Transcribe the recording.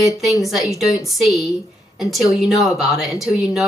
Things that you don't see until you know about it, until you know.